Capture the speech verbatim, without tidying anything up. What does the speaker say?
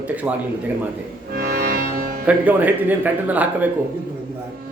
ಪ್ರತ್ಯಕ್ಷವಾಗಲಿಲ್ಲ ಜಗನ್ಮಾತೆ. ಖಡ್ಗವನ್ನು ಎತ್ತಿ ನೀನು ಕಂಠದ ಮೇಲೆ ಹಾಕಬೇಕು.